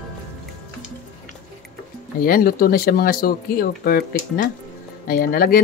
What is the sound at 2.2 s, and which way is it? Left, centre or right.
Speech, left.